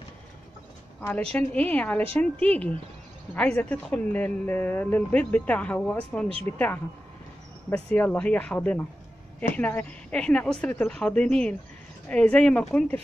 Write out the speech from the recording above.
علشان إيه؟ علشان تيجي عايزه تدخل للبيض بتاعها، هو أصلا مش بتاعها، بس يلا هي حاضنة. إحنا اسره الحاضنين، زي ما كنت.